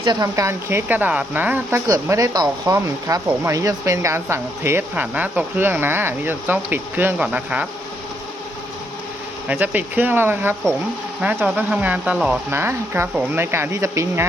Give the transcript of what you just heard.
จะทำการเคสกระดาษนะ ถ้าเกิดไม่ได้ต่อคอมครับผมอันนี้จะเป็นการสั่ง test ผ่านหน้าตัวเครื่องนะอันนี้จะต้องปิดเครื่องก่อนนะครับ หลังจากปิดเครื่องแล้วนะครับผมหน้าจอต้องทำงานตลอดนะครับผมในการที่จะปริ้นงาน